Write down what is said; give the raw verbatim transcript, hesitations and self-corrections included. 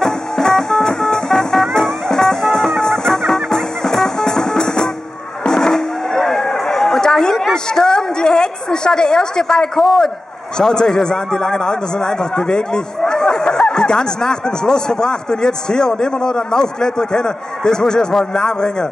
Und da hinten stürmen die Hexen schon der erste Balkon. Schaut euch das an, die Langenargener sind einfach beweglich. Die ganze Nacht im Schloss verbracht und jetzt hier und immer noch dann aufklettern können. Das muss ich erst mal nachbringen.